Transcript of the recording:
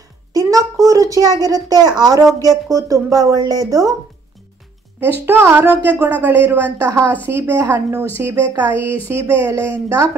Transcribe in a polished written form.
ತಿನ್ನೋಕ್ಕೂ ರುಚಿಯಾಗಿರುತ್ತೆ, ಆರೋಗ್ಯಕ್ಕೂ ತುಂಬ ಒಳ್ಳೆಯದು. ಎಷ್ಟೋ ಆರೋಗ್ಯ ಗುಣಗಳಿರುವಂತಹ ಸೀಬೆ ಹಣ್ಣು, ಸೀಬೆಕಾಯಿ, ಸೀಬೆ ಎಲೆಯಿಂದ.